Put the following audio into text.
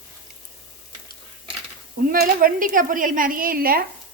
உண்மையில் வெண்டிக்காய் பொரியல் மாதிரியே இல்லை.